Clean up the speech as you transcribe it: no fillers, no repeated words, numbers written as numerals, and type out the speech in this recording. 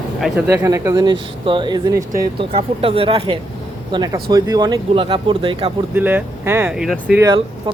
আচ্ছা দেখেন একটা জিনিস, তো এই জিনিসটাই তো কাপড়টা যে রাখে, তখন একটা সৌদি অনেকগুলা কাপড় দেয়, কাপড় দিলে হ্যাঁ এটার সিরিয়াল।